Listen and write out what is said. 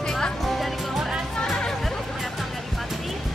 Dari kelompok berasal dari Pati.